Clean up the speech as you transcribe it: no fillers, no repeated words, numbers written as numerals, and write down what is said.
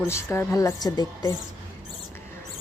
পরিষ্কার, ভালো লাগছে দেখতে।